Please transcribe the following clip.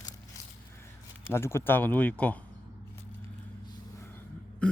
나 죽겠다 하고 누워있고.